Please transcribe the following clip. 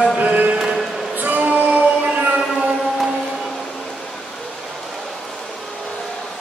Birthday to you.